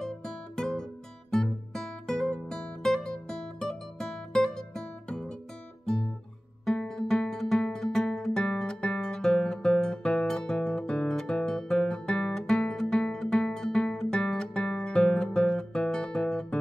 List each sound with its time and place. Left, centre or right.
0.0 s music: centre
1.3 s guitar: centre
6.7 s music: centre
12.3 s guitar: centre
14.8 s music: centre
15.3 s guitar: centre